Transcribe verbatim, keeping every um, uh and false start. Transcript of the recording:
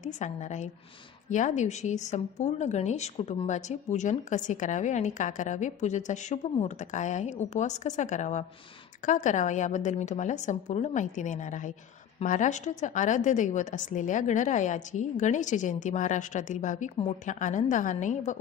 सांगणार आहे. या दिवशी संपूर्ण गणेश कुटुंबाचे पूजन कसे करावे आणि का करावे, पूजेचा शुभ मुहूर्त काय आहे, उपवास कसा करावा, का करावा याबद्दल मी तुम्हाला संपूर्ण माहिती देणार आहे. महाराष्ट्राचं आराध्य दैवत असलेल्या गणरायाची गणेश जयंती महाराष्ट्रातील भाविक मोठ्या आनंदाने व.